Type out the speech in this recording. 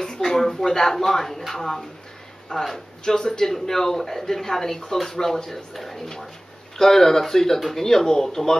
For that line. Joseph didn't have any close relatives there anymore. 彼らが着いた時には、もう泊ま